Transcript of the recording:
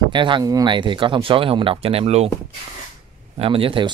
Cái thân này thì có thông số không, mình đọc cho anh em luôn. Mình giới thiệu.